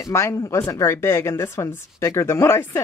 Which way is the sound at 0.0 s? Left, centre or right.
Left.